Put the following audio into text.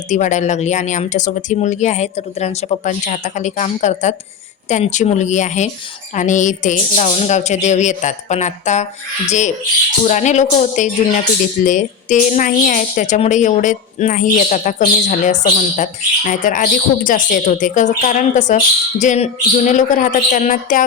गर्दी वाढायला लागली. आणि आमच्यासोबत ही मुलगी आहे, तर रुद्रांशच्या पप्पांच्या हाताखाली काम करतात, त्यांची मुलगी आहे. आणि इथे गावोनगावचे देव येतात. पण आत्ता जे पुराणे लोक होते जुन्या पिढीतले ते नाही आहेत, त्याच्यामुळे एवढे नाही येत, आता कमी झाले असं म्हणतात. नाहीतर आधी खूप जास्त येत होते. कारण कसं, जे जुने लोक राहतात त्यांना त्या.